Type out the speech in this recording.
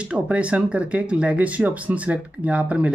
Operation करके एक legacy option select यहाँ पर मिलेगा।